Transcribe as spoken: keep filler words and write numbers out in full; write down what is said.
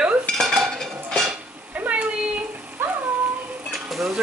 Hi, Miley. Hi. Those